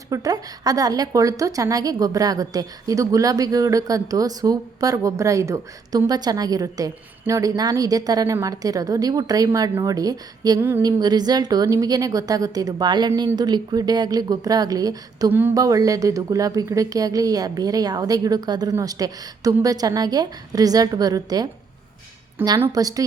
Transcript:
ಬಿಟ್ರೆ ಅದು ಅಲ್ಲೇ ಕೊಳೆತು ಚೆನ್ನಾಗಿ ಗೊಬ್ಬರ ಆಗುತ್ತೆ. ಇದು ಗುಲಾಬಿ ಗಿಡಕ್ಕಂತೂ ಸೂಪರ್ ಗೊಬ್ಬರ ಇದು, ತುಂಬ ಚೆನ್ನಾಗಿರುತ್ತೆ. ನೋಡಿ, ನಾನು ಇದೇ ಥರನೇ ಮಾಡ್ತಿರೋದು. ನೀವು ಟ್ರೈ ಮಾಡಿ ನೋಡಿ, ಹೆಂಗೆ ನಿಮ್ಮ ರಿಸಲ್ಟು ನಿಮಗೇನೆ ಗೊತ್ತಾಗುತ್ತೆ. ಇದು ಬಾಳೆಹಣ್ಣಿಂದು ಲಿಕ್ವಿಡೇ ಆಗಲಿ ಗೊಬ್ಬರ ಆಗಲಿ ತುಂಬ ಒಳ್ಳೆಯದು. ಇದು ಗುಲಾಬಿ ಗಿಡಕ್ಕೆ ಆಗಲಿ ಬೇರೆ ಯಾವುದೇ ಗಿಡಕ್ಕಾದ್ರೂ ಅಷ್ಟೇ ತುಂಬ ಚೆನ್ನಾಗೇ ರಿಸಲ್ಟ್ ಬರುತ್ತೆ. ನಾನು ಫಸ್ಟು.